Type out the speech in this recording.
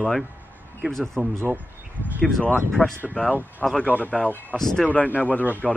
Below, give us a thumbs up, give us a like, press the bell. Have I got a bell? I still don't know whether I've got